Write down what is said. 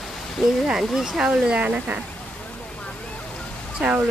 มีสถานที่เช่าเรือนะคะ เช่า